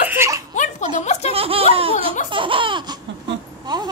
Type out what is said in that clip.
One for the master, one for the master.